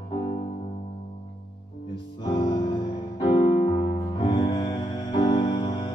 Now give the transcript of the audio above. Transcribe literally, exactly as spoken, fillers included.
If I